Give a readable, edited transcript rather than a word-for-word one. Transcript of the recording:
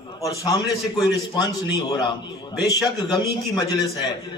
और सामने से कोई रिस्पांस नहीं हो रहा। बेशक गमी की मजलिस है।